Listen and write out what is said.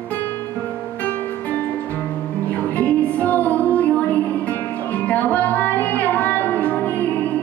寄り添うようにいたわり合うように。